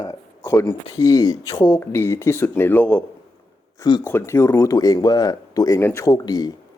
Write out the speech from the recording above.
คนที่โชคดีที่สุดในโลก คือคนที่รู้ตัวเองว่าตัวเองนั้นโชคดี